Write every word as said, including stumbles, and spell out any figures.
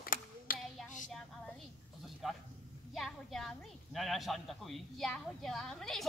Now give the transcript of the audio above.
Ne, já ho dělám ale líp. Co to říkáš? Já ho dělám líp. Ne, ne, žádný takový. Já ho dělám líp.